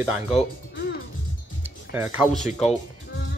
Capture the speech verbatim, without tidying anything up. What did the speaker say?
蛋糕，誒溝雪糕。